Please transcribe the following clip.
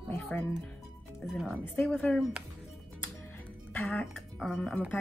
My friend is gonna let me stay with her. Pack. I'm gonna pack.